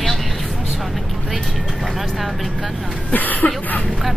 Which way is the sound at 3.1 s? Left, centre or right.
Left.